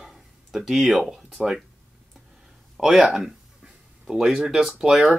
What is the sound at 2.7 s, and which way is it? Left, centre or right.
Speech, centre.